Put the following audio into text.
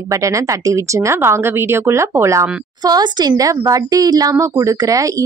பட்டனை தட்டி விட்டுருங்க. வாங்க வீடியோக்குள்ளே போகலாம். ஃபர்ஸ்ட் இந்த வட்டி இல்லாமல் கொடுக்குற